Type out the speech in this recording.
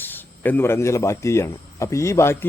എന്ന് പറയുന്ന ചില ബാക്ടീരിയയാണ്. അപ്പോൾ ഈ ബാക്ടീരിയ